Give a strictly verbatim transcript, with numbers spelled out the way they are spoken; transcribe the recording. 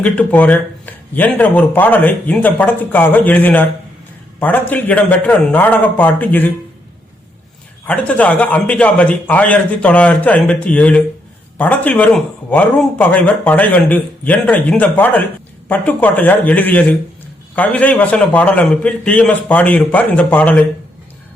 எங்கிட்டு போறேன் என்ற ஒரு பாடலை இந்த படத்துக்காக எழுதினார். படத்தில் இடம்பெற்ற நாடக பாட்டு இது. அடுத்ததாக அம்பிகாபதி ஆயிரத்தி தொள்ளாயிரத்தி ஐம்பத்தி ஏழு. படத்தில் வரும் வரும் பகைவர் படைகண்டு என்ற இந்த பாடல் பட்டுக்கோட்டையார் எழுதியது. கவிதை வசன பாடல் அமைப்பில் D M S பாடியிருப்பார் இந்த பாடலை.